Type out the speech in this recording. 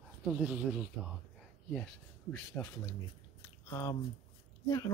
The little, little dog. Yes, who's snuffling me. Yeah, I